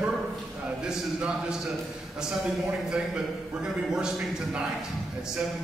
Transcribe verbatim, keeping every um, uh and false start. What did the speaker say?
Uh, this is not just a, a Sunday morning thing, but we're gonna be worshiping tonight at seven.